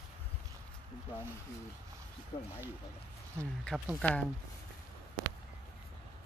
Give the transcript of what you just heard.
ตรงกลางมันคือเครื่องไม้อยู่ครับ ครับตรงกลาง